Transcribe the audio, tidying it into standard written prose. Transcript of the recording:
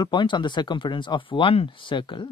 Points on the circumference of one circle.